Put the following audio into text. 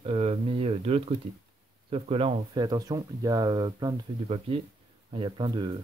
mais de l'autre côté. Sauf que là, on fait attention, il y a plein de feuilles de papier, il y a plein de.